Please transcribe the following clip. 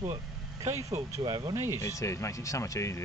What Keith ought to have on his. It is, makes it so much easier.